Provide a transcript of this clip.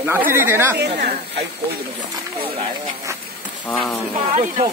拿近一点啊！啊。